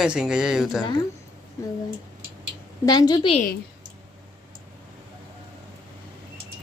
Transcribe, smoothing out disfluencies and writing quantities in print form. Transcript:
ఇంకా చెబుతా. దాన్ని చూపి.